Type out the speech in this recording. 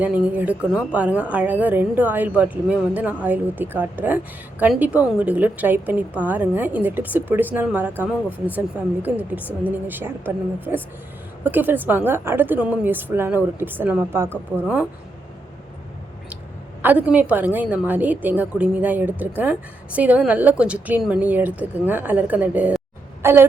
நீங்கள் எடுக்கணும். பாருங்கள், அழகாக 2 ஆயில் பாட்டிலுமே வந்து நான் ஆயில் ஊற்றி காட்டுறேன். கண்டிப்பாக உங்கள் வீடுகளும் ட்ரை பண்ணி பாருங்கள். இந்த டிப்ஸு பிடிச்சினாலும் மறக்காமல் உங்கள் ஃப்ரெண்ட்ஸ் அண்ட் ஃபேமிலிக்கும் இந்த டிப்ஸை வந்து நீங்கள் ஷேர் பண்ணுங்கள் friends. Okay friends, வாங்க அடுத்து ரொம்ப யூஸ்ஃபுல்லான ஒரு டிப்ஸை நம்ம பார்க்க போகிறோம். அதுக்குமே பாருங்கள், இந்த மாதிரி தேங்காய் குடுமி தான் எடுத்திருக்கேன். ஸோ இதை வந்து நல்லா கொஞ்சம் க்ளீன் பண்ணி எடுத்துக்கோங்க. அதில் இருக்க.